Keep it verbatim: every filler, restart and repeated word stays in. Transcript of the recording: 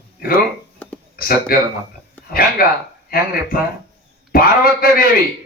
ಇದು ಸತ್ಯದ ಮಾತ. ಹೆಂಗ? ಹೆಂಗ್ರಿಪ್ಪ? ಪಾರ್ವತ ದೇವಿ.